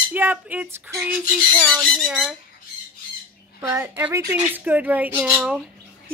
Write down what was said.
Yep, it's crazy town here. But everything's good right now.